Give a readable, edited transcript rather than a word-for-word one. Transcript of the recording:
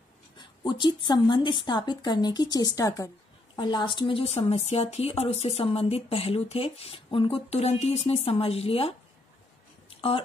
उचित संबंध स्थापित करने की चेष्टा करी। और लास्ट में जो समस्या थी और उससे संबंधित पहलू थे उनको तुरंत ही उसने समझ लिया और।